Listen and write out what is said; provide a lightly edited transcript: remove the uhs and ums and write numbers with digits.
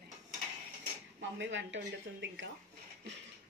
Mummy వంట వండుతుంది ఇంకా.